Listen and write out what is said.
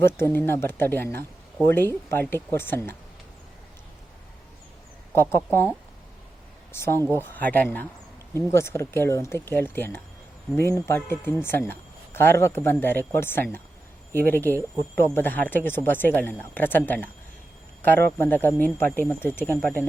ಇವತ್ತು ನಿನ್ನ ಬರ್ತಡೇ ಅಣ್ಣ, ಕೋಳಿ ಪಾರ್ಟಿ ಕೊಡ್ಸಣ್ಣ. ಕೊಕೊಕೋ ಸಾಂಗು ಹಾಡಣ್ಣ, ನಿಮಗೋಸ್ಕರ ಕೇಳುವಂತೆ ಕೇಳ್ತೀಯಣ್ಣ. ಮೀನು ಪಾರ್ಟಿ ತಿನ್ಸಣ್ಣ, ಕಾರವಾರಕ್ಕೆ ಬಂದರೆ ಕೊಡ್ಸಣ್ಣ. ಇವರಿಗೆ ಹುಟ್ಟುಹಬ್ಬದ ಹಾರ್ದಿಕ ಶುಭಾಶಯಗಳನ್ನ ಪ್ರಶಾಂತಣ್ಣ. ಕಾರವಾರಕ್ಕೆ ಬಂದಾಗ ಮೀನು ಪಾರ್ಟಿ ಮತ್ತು ಚಿಕನ್ ಪಾರ್ಟಿಯನ್ನು.